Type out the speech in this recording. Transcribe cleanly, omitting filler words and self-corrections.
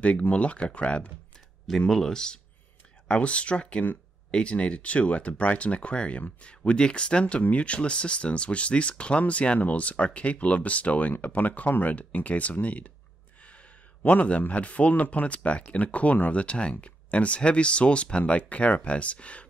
Big Molucca crab, Limulus, I was struck in 1882 at the Brighton Aquarium with the extent of mutual assistance which these clumsy animals are capable of bestowing upon a comrade in case of need. One of them had fallen upon its back in a corner of the tank, and its heavy saucepan-like carapace